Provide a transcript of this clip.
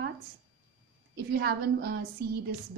If you haven't see this.